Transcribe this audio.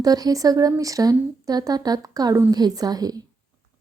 तर हे सगळं मिश्रण त्या ताटात काढून घ्यायचं आहे.